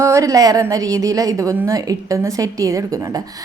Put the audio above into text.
ഒരു ലെയർ എന്ന രീതിയിൽ ഇതൊന്ന് ഇട്ടൊന്ന് സെറ്റ് ചെയ്തെടുക്കുന്നുണ്ട്.